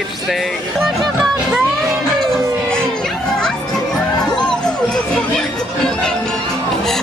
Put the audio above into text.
Interesting. Look at that baby!